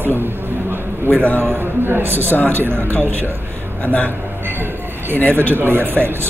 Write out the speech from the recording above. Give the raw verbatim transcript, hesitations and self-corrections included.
Problem with our society and our culture, and that inevitably affects.